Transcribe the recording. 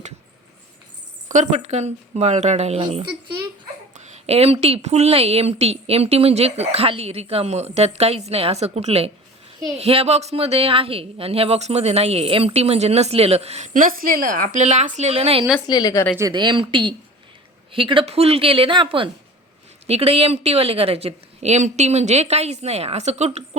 कर पटकन, बाळ रडायला लागलं. एम्प्टी, फुल नाही, एम्प्टी. एम्प्टी म्हणजे खाली, रिकाम, त्यात काहीच नाही असं कुठलं आहे. ह्या बॉक्समध्ये आहे आणि ह्या बॉक्समध्ये नाही आहे. एम्प्टी म्हणजे नसलेलं, नसलेलं. आपल्याला असलेलं नाही, नसलेले करायचे. एम्प्टी. इकडं फुल केले ना आपण, इकडे एम्प्टीवाले करायचे. एम्प्टी म्हणजे काहीच नाही असं.